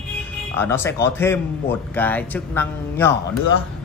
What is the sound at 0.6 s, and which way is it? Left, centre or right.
Speech, centre.